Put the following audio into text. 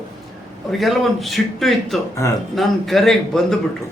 ಅವರಿಗೆಲ್ಲ ಒಂದು ಸಿಟ್ಟು ಇತ್ತು. ನನ್ನ ಕರೆಗೆ ಬಂದುಬಿಟ್ರು.